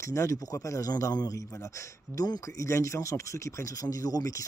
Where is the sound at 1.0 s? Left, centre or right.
Left.